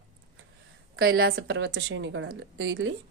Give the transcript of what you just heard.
ಕೈಲಾಸ ಪರ್ವತ ಶ್ರೇಣಿಗಳಲ್ಲಿ ಇಲ್ಲಿ.